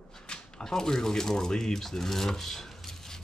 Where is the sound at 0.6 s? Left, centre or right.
Centre.